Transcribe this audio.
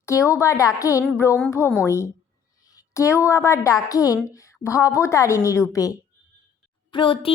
কেউ বা ডাকেন ব্রহ্মময়ী, কেউ আবার ডাকেন ভবতারিণী রূপে। প্রতি।